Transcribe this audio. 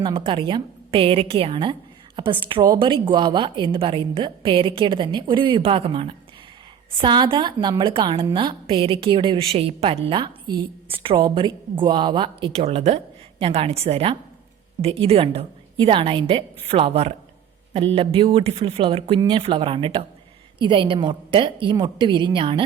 നമുക്കറിയാം പേരയ്ക്കയാണ്. അപ്പോൾ strawberry guava എന്ന് പറയുന്നത് പേരയ്ക്കയുടെ തന്നെ ഒരു വിഭാഗമാണ്. സാധാ നമ്മൾ കാണുന്ന പേരയ്ക്കയുടെ ഒരു ഷേപ്പല്ല ഈ സ്ട്രോബെറി ഗ്വാവയ്ക്കുള്ളത്. ഞാൻ കാണിച്ചു തരാം. ഇത് കണ്ടോ, ഇതാണ് അതിന്റെ ഫ്ലവർ. നല്ല ബ്യൂട്ടിഫുൾ ഫ്ലവർ, കുഞ്ഞൻ ഫ്ലവറാണ് കേട്ടോ. ഇതതിന്റെ മൊട്ട്. ഈ മൊട്ട് വിരിഞ്ഞാണ്.